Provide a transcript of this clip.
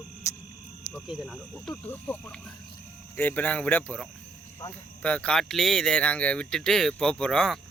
Okay, இதை நாங்கள் விட்டுட்டு போக போகிறோம். இதை இப்போ நாங்கள் விட போகிறோம். இப்போ காட்டிலேயே இதை நாங்கள் விட்டுட்டு போக போகிறோம்.